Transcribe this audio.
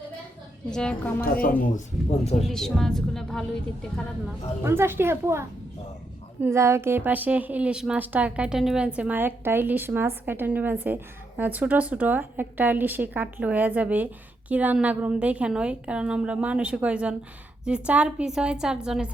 যাই হোক, আমাদের ইলিশ মাছগুলো ভালোই দেখতে, খারাপ না। 50 টাকা পোয়া। যাই হোক, এই পাশে ইলিশ মাছটা কাটে নেবেনছে মা, একটা ইলিশ মাছ কাটে নেবেনছে, ছোটো ছোটো একটা ইলিশে কাটলে হয়ে যাবে। কি রান্না করুম দেখে নয়, কারণ আমরা মানুষই কয়জন, যে 4 পিস হয় চারজনে।